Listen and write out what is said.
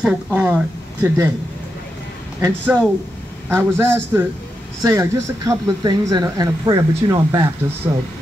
Folk are today. And so I was asked to say just a couple of things and a prayer, but you know I'm Baptist, so.